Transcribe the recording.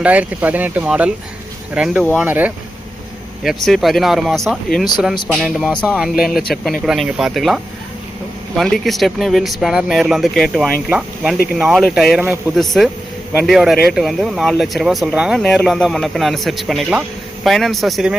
2018 model, ரெண்டு owner, FC 16 மாதம், insurance 12 மாதம். ஆன்லைனில் செக் பண்ணி கூட நீங்கள் பார்த்துக்கலாம். வண்டிக்கு stepney, wheel spanner நேரில் வந்து கேட்டு வாங்கிக்கலாம். வண்டிக்கு நாலு டயருமே புதுசு. வண்டியோட ரேட்டு வந்து 4 லட்ச ரூபா சொல்கிறாங்க. நேரில் வந்தால் முன்ன பின்ன அனுசரித்து பண்ணிக்கலாம். ஃபைனான்ஸ் வசதியுமே.